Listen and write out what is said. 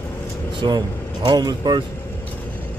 Some homeless person.